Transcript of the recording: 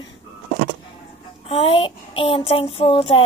I am thankful that